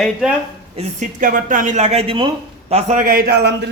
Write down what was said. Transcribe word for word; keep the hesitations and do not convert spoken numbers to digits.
গাড়িটা এই যে সিট কাভারটা আমি লাগাই দিব। তাছাড়া গাড়িটা আলহামদুলিল্লাহ।